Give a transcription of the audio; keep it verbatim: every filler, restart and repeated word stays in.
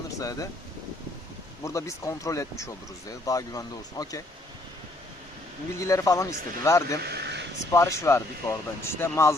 Dedi. Burada biz kontrol etmiş oluruz dedi. Daha güvende olursun. Okey. Bilgileri falan istedi. Verdim. Sipariş verdik oradan işte. Mağaza.